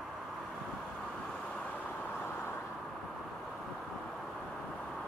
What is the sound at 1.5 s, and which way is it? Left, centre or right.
Vehicle, left.